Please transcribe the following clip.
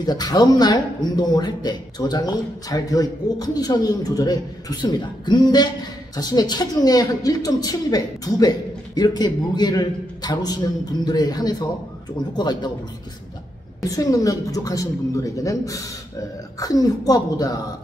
그러니까 다음날 운동을 할 때 저장이 잘 되어 있고 컨디셔닝 조절에 좋습니다. 근데 자신의 체중의 한 1.7배, 2배 이렇게 무게를 다루시는 분들에 한해서 조금 효과가 있다고 볼 수 있겠습니다. 수행 능력이 부족하신 분들에게는 큰 효과보다